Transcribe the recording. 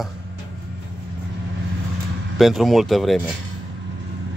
pentru multă vreme.